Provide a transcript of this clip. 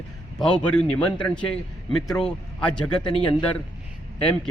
ભાવભર્યું નિમંત્રણ છે. મિત્રો, આ જગતની અંદર એમ.